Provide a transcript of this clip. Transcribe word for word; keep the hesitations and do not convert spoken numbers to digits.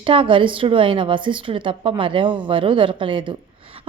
నిష్ఠాగరిష్ఠుడు అయిన వశిష్ఠుడు తప్ప మరెవ్వరూ దొరకలేదు.